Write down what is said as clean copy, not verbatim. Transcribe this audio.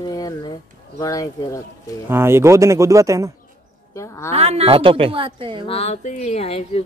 बना के रखते हैं। हाँ, ये गोद ने गोदवाते हैं ना? क्या? हाँ, हाथों पे। ना तो ये यहीं से।